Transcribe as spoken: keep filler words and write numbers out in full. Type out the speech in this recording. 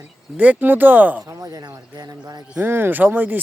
দেখমু তো। সময় দেন আমার, দেন আমি বানাইতেছি। হুম, সময় দিস.